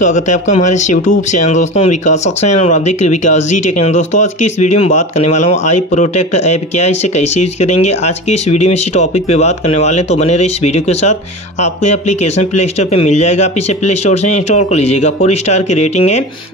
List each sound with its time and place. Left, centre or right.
0.0 s speech: left